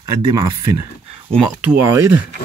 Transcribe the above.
قد إيه معفنه ومقطوعه. إيه ده؟